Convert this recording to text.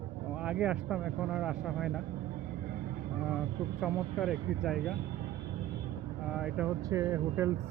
আগে আসতাম, এখন আর আসা হয় না। খুব চমৎকার একটি জায়গা। এটা হচ্ছে হোটেল।